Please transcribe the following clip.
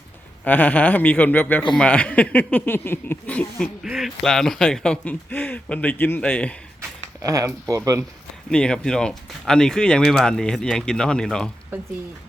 อ่าฮะมีคนแวบๆเข้ามา ลาหน่อยครับ มันได้กินไออาหารโปรดเพิ่นนี่ครับพี่น้อง อันนี้คืออย่างไม่บานนี่เฮ็ดอิหยังกินเนาะนี่เนาะ เพิ่นสิ